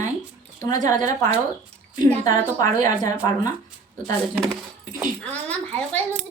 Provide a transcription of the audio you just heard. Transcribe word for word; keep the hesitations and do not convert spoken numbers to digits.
তোমরা যারা যারা পারো তারা তো পারোই, আর যারা পারো না তো তাদের জন্য। আমার মা ভালো করে।